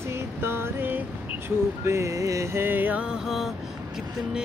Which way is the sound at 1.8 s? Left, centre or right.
Right.